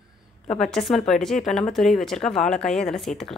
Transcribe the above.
இப்போ பச்சை ஸ்மெல் போயிடுச்சு. இப்போ நம்ம துருவி வச்சுருக்க வாழைக்காயை இதில் சேர்த்துக்கலாம்.